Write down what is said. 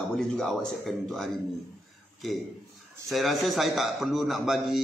Boleh juga awak siapkan untuk hari ini. Okey. Saya rasa saya tak perlu nak bagi.